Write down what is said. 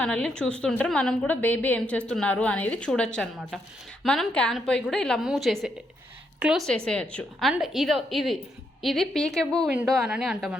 మనల్ని చూస్తుంటారు. మనం కూడా బేబీ ఏం చేస్తున్నారు అనేది చూడొచ్చు అనమాట. మనం క్యాన్ పోయి కూడా ఇలా మూవ్ చేసే క్లోజ్ చేసేయచ్చు. అండ్ ఇది పీకెబూ విండో అని అంటాం.